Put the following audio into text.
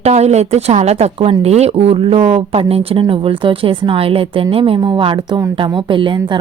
Oil అయితే చాలా తక్కువ అండి. ఊర్లో పండించిన నువ్వులతో చేసిన ఆయిల్ అయితేనే మేము వాడుతూ ఉంటాము. పెళ్ళైన తర్వాత.